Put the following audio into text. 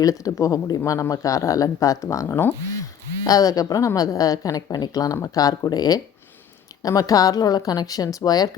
இழுத்துட்டு போக முடியுமா நம்ம காராலன்னு பார்த்து வாங்கணும். அதுக்கப்புறம் நம்ம அதை கனெக்ட் பண்ணிக்கலாம் நம்ம கார் கூடயே. நம்ம காரில் உள்ள கனெக்ஷன்ஸ், ஒயர்.